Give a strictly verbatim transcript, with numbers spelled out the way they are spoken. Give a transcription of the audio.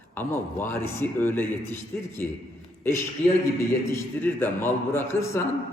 Ama varisi öyle yetiştir ki eşkıya gibi yetiştirir de mal bırakırsan.